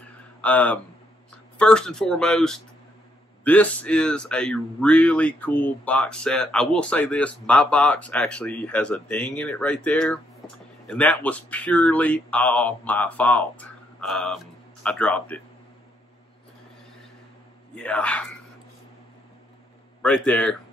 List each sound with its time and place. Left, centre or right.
0.4 s speech: centre
17.7 s speech: centre
20.0 s speech: centre